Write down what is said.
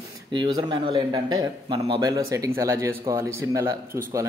ఈ user manual ఏంటంటే మన మొబైల్లో సెట్టింగ్స్ ఎలా చేసుకోవాలి, సిమ్ ఎలా చూసుకోవాలి.